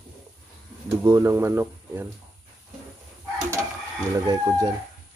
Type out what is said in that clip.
Dugo ng manok, yan. Nilagay ko dyan.